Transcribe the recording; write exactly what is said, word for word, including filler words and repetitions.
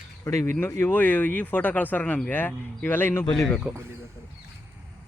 ನೋಡಿ, ಇನ್ನು ಇವು ಈ ಫೋಟೋ ಕಳ್ಸಾರ ನಮಗೆ, ಇವೆಲ್ಲ ಇನ್ನೂ ಬಲಿಬೇಕು. ಬಲಿಬೇಕು.